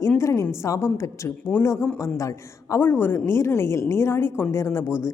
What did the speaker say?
இந்திரனின் சாபம் பெற்று பூலோகம் வந்தாள். அவள் ஒரு நீர்நிலையில் நீராடி கொண்டிருந்த போது.